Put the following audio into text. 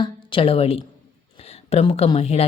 ಚಳವಳಿ. ಪ್ರಮುಖ ಮಹಿಳಾ.